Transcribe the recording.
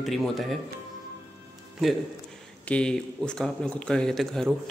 Dream होता है कि उसका अपना खुद का कहते हैं घर हो।